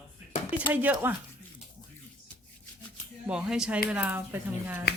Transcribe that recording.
ไม่ใช้เยอะว่ะ บอกให้ใช้เวลาไปทำงาน